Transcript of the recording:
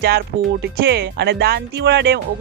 4 ફૂટ છે અને દાંતીવાડા ડેમ.